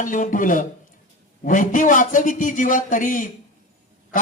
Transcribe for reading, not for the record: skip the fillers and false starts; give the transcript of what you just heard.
लिहून ठेवलं, वैती वाचविती जीवा तरी.